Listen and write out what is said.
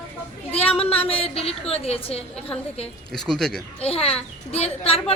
দিয়ে আমার নামে ডিলিট করে দিয়েছে এখান থেকে। স্কুল থেকে? হ্যাঁ, দিয়ে তারপর।